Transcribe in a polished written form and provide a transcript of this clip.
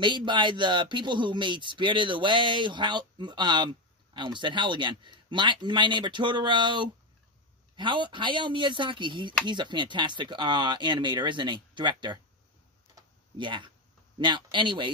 Made by the people who made Spirited Away, I almost said Howl again. My Neighbor Totoro. Hayao Miyazaki, he's a fantastic animator, isn't he? Director. Yeah. Now, anyway,